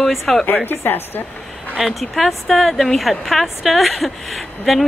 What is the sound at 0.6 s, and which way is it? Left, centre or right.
Speech, left.